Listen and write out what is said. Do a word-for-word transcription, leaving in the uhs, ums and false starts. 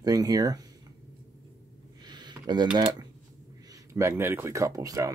thing here, and then that magnetically couples down.